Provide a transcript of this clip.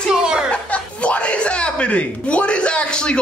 What is happening? What is actually